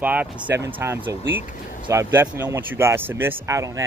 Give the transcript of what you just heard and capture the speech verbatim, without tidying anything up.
Five to seven times a week. So I definitely don't want you guys to miss out on that.